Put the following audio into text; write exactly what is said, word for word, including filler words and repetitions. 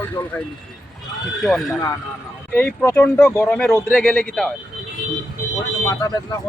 জল খাই নিছি। কিচ্ছু হন না? না না না। এই প্রচন্ড গরমে রোদ্রে গেলে কিতা হয়? ওই তো মাথা বেদনা।